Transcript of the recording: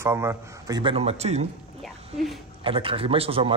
Van, want je bent nog maar 10. Ja. En dan krijg je meestal zomaar.